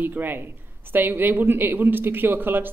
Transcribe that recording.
Grey. So it wouldn't just be pure colour.